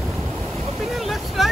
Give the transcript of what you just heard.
Opinion left, right.